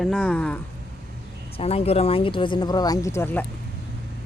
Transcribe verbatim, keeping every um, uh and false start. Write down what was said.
என்ன சணங்கீரை வாங்கிட்டு வர சின்ன புறம் வாங்கிட்டு வரல.